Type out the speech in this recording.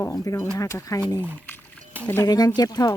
องพี่น้องหากับใครแน่ แต่เด็กก็ยังเจ็บท้อง